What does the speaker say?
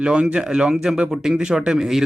Long jump, putting the shot.